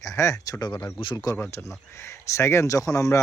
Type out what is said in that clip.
হ্যাঁ, ছোটোবেলার গোসল করবার জন্য। সেকেন্ড, যখন আমরা